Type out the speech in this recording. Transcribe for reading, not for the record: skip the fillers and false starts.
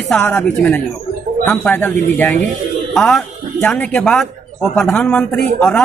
सहारा बीच में नहीं होगा। हम पैदल दिल्ली जाएंगे और जाने के बाद वो प्रधानमंत्री और।